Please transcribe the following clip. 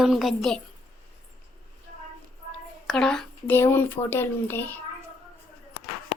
దేవుని గద్దె. ఇక్కడ దేవుని ఫోటోలు ఉంటాయి.